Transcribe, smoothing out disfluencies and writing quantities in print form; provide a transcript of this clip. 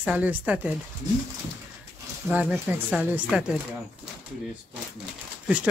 Megszellőzteted? Vármet megszellőzteted? Füstölősport.